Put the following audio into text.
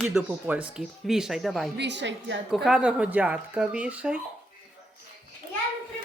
Діду по-польськи. Вішай, давай. Вішай, дядька. Коханого дядка вішай. Я не.